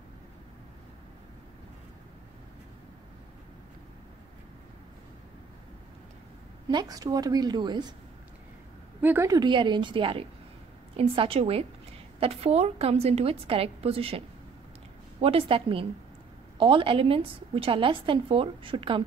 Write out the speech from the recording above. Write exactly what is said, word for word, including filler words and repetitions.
Next, what we'll do is, we're going to rearrange the array in such a way that four comes into its correct position. What does that mean? All elements which are less than four should come